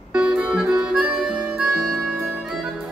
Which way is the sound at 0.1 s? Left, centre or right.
Centre.